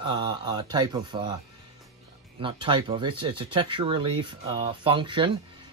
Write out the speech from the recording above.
Type of, not type of, it's a texture relief function.